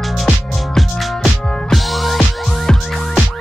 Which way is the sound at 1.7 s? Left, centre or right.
Centre.